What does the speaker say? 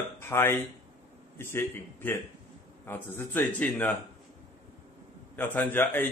拍一些影片，然后只是最近呢要参加。